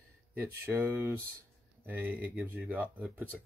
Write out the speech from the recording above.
It shows it gives you the, it puts a